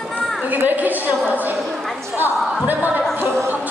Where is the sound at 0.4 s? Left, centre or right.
Right.